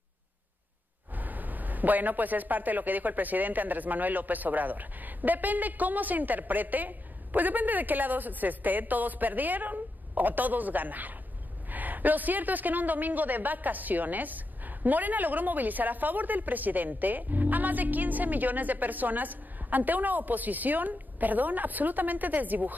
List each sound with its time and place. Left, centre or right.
1.1 s a man's voice: right